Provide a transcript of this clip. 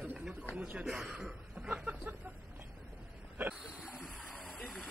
もっと気持ち悪い。